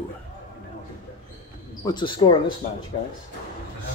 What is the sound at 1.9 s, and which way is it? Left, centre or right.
Speech, centre.